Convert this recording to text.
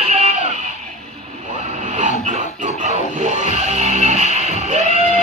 Who got the power?